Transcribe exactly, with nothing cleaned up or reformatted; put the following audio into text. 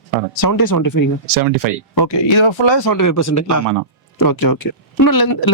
Seventy seventy five. Seventy five. Okay, இது ஃபுல்லாகவே seventy five percent. ஆமாண்ணா. ஓகே okay இன்னும் லென்த்.